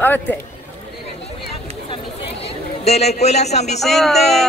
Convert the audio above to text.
De la Escuela San Vicente.